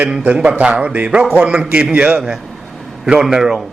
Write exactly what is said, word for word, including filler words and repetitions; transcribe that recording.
เป็นถึงประธานาธิบดี เพราะคนมันกินเยอะไง รณรงค์